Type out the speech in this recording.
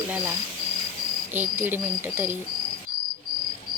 आपल्याला 1-1.5 मिनटं तरी.